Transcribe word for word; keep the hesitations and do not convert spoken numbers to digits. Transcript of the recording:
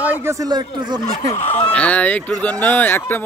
গেছিল একটুর জন্য। হ্যাঁ, একটুর জন্য একটা।